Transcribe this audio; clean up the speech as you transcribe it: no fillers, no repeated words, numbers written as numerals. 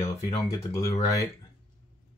If you don't get the glue right,